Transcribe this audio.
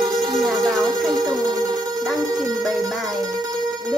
Nhà báo Thanh Tùng đang trình bày bài.